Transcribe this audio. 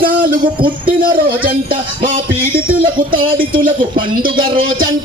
4 పుట్టిన రోజంట, మా పీడితులకు తాడితులకు పండుగ రోజంట.